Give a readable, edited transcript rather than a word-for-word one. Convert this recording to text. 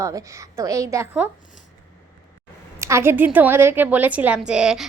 হবে। তো এই দেখো, আগের দিন তোমাদেরকে বলেছিলাম যে